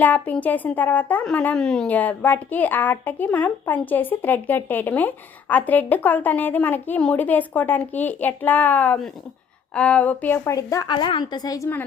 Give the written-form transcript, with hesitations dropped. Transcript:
ఇలా పిన్ చేసిన తర్వాత మనం వాటికి ఆ అట్టకి మనం పనిచేసి థ్రెడ్ కట్టేయటమే. ఆ థ్రెడ్ కొలత అనేది మనకి ముడి వేసుకోవడానికి ఎట్లా ఉపయోగపడిద్దో అలా అంత సైజు మనం.